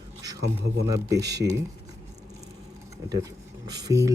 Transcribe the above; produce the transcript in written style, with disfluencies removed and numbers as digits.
সম্ভাবনা বেশি। এটার ফিল।